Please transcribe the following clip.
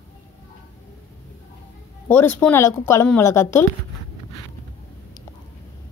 1 spoon அளவுக்கு குழம்பு மிளகாத்தூள்.